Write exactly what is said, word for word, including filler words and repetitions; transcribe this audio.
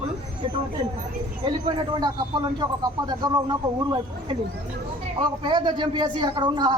ఎటువంటి వెళ్ళిపోయారు. వెళ్ళిపోయినటువంటి ఆ కప్పల నుంచి ఒక కప్ప దగ్గరలో ఉన్న ఒక ఊరు వైపు వెళ్ళింది. ఒక పెద్ద జంప్ చేసి అక్కడ ఉన్న.